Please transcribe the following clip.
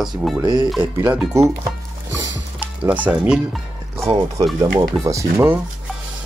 Si vous voulez. Et puis là, du coup, la 5000 rentre évidemment plus facilement.